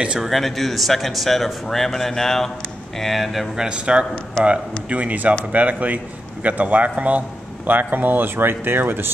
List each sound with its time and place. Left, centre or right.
0.2 s speech: centre
3.5 s a man's voice: centre; by 9.1 s right